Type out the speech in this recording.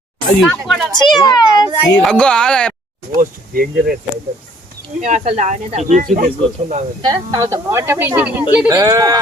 అగ్గో ఆగా. Most dangerous item. మేము అసలు తాగనే తాగుతాం. తాగుతాం. ఇంట్లో.